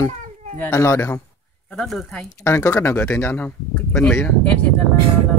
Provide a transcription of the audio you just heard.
Dạ, Anh lo được không? Đó được thầy. Anh có cách nào gửi tiền cho anh không? Bên Mỹ đó. Em sẽ là.